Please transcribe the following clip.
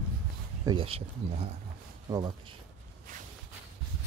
Ügyesek mind a három. Lovak is.